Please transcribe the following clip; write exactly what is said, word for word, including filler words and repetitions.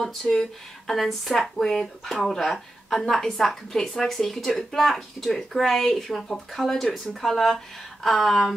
Want to, and then set with powder, and that is that complete. So like I say, you could do it with black, you could do it with grey. If you want to pop a colour, do it with some colour. Um,